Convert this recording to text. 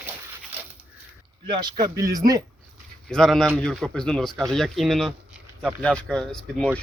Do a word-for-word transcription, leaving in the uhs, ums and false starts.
Пляшка білізни. І зараз нам Юрко Пиздун розкаже, як іменно ця пляшка з-під.